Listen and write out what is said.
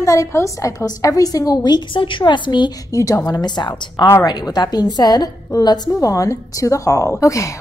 That I post every single week, so trust me, you don't want to miss out. Alrighty, with that being said, let's move on to the haul. Okay,